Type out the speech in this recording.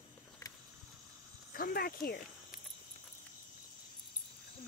Come back here.